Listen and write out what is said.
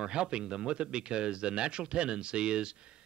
Helping them with it, because the natural tendency is